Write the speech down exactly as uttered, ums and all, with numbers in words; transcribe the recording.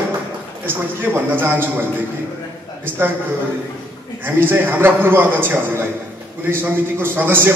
यसमा के भन्न चाहन्छु भनेदेखि यस्ता हामी चाहिँ हाम्रा पूर्व अध्यक्षहरूलाई कुनै समितिको सदस्य।